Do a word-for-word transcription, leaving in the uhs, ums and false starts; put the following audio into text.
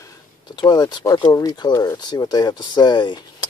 The Twilight Sparkle recolor. Let's see what they have to say.